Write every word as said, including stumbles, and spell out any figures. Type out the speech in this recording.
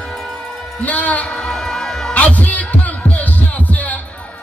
Na afei campaign hyɛ aseɛ.